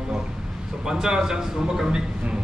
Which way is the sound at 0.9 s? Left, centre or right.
Centre.